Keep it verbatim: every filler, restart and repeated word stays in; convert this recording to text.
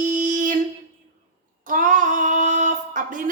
Cough அப்படின்னு.